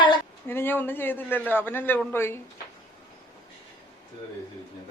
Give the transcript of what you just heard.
ഇനി ഞാൻ ഒന്നും ചെയ്തില്ലല്ലോ, അവനല്ലേ കൊണ്ടുപോയി.